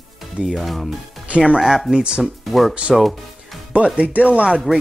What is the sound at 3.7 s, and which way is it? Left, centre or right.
Speech, right.